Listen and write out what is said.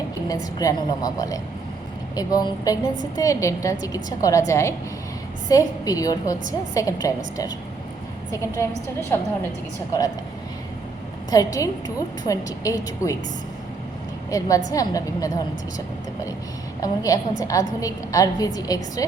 Pregnancy granuloma বলে। এবং প্রেগনেন্সিতে dental চিকিৎসা করা যায়। সেফ পিরিয়ড হচ্ছে second trimester. Second ট্রাইমেস্টারে সব ধরনের চিকিৎসা করা যায়, 13 to 28 weeks এর মাঝে আমরা বিভিন্ন ধরনের চিকিৎসা করতে পারি। এমনকি এখন যে আধুনিক আরভিজি এক্স রে।